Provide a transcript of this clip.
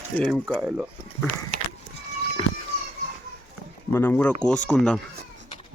ఏం కాయలు, మనం కూడా కోసుకుందాం.